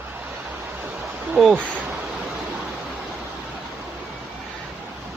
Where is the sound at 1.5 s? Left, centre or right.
Right.